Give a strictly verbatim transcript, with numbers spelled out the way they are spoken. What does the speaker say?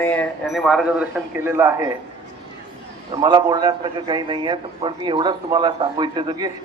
यांनी मार्गदर्शन केलेलं आहे. तर मला बोलण्यासारखं काही नाही आहे, पण मी एवढंच तुम्हाला सांगू इच्छितो की.